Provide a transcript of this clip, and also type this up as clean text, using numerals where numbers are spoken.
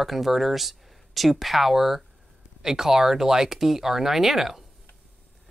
Converters to power a card like the R9 Nano.